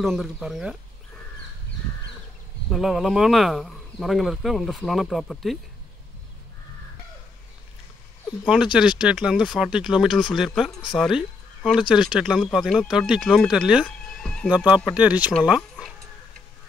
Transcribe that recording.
வந்திருக்கு பாருங்கள். நல்லா வளமான மரங்கள் இருக்கிற ஒண்டர்ஃபுல்லான ப்ராப்பர்ட்டி. பாண்டிச்சேரி ஸ்டேட்லேருந்து 40 கிலோமீட்டர்னு சொல்லியிருப்பேன், சாரி, பாண்டிச்சேரி ஸ்டேட்லேருந்து பார்த்தீங்கன்னா 30 கிலோமீட்டர்லேயே இந்த ப்ராப்பர்ட்டியை ரீச் பண்ணலாம்.